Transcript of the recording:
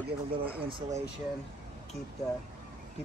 Give a little insulation, keep the